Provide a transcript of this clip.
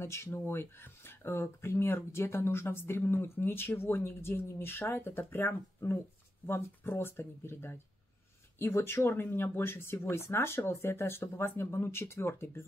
Ночной, к примеру, где-то нужно вздремнуть, ничего нигде не мешает, это прям, ну, вам просто не передать. И вот черный меня больше всего и снашивался, это, чтобы вас не обмануть, четвертый.